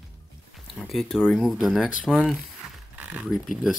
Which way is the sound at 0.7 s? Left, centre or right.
Centre.